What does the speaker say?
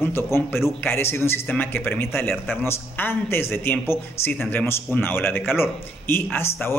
Perú carece de un sistema que permita alertarnos antes de tiempo si tendremos una ola de calor. Y hasta ahora